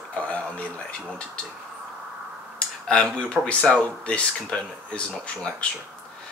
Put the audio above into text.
on the inlet if you wanted to. We would probably sell this component as an optional extra.